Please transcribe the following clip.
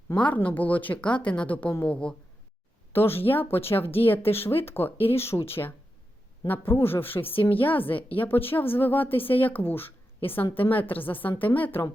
Марно було чекати на допомогу. Тож я почав діяти швидко і рішуче. Напруживши всі м'язи, я почав звиватися як вуж і сантиметр за сантиметром.